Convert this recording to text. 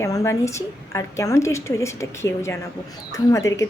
কেমন বানিয়েছি আর কেমন টেস্ট হয়েছে সেটা খেয়েও জানাবো তোমাদেরকে।